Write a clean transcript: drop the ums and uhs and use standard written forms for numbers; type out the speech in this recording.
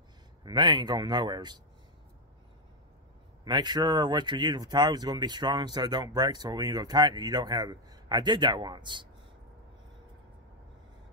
And they ain't going nowhere. Make sure what you're using for toggles is going to be strong so it don't break, so when you go tighten it, you don't have it. I did that once.